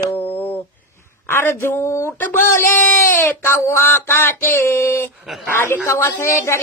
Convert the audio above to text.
अरे झूठ बोले कौवा काटे, आले कौवा से।